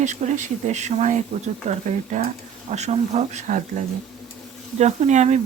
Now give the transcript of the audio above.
বিশেষ করে শীতের সময় এই কচুর তরকারিটা অসম্ভব স্বাদ লাগে। যখনই আমি